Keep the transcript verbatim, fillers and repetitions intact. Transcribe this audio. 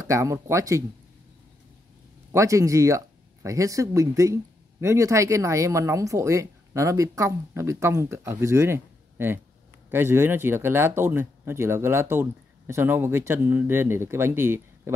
Cả một quá trình. Quá trình gì ạ? Phải hết sức bình tĩnh. Nếu như thay cái này mà nóng vội ấy, là nó bị cong, nó bị cong ở cái dưới này. Này, cái dưới nó chỉ là cái lá tôn này, nó chỉ là cái lá tôn. Sau nó một cái chân lên để cái bánh thì cái.